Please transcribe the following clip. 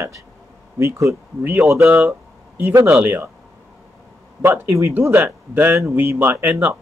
We could reorder even earlier. But if we do that, then we might end up